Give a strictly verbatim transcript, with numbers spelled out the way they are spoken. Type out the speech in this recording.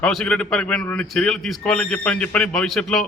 కౌశిక్ రెడ్డి పరమైనటువంటి చర్యలు తీసుకోవాలని చెప్పని చెప్పని భవిష్యత్తులో.